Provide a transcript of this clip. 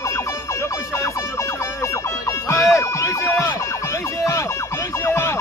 Deixa eu puxar essa, deixa eu puxar essa. Aê, vem geral, vem geral, vem geral.